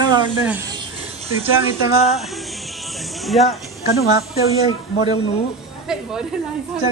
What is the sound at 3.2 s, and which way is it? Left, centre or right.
Speech, centre.